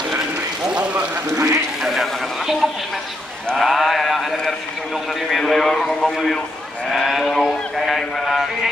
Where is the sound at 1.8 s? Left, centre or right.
Centre.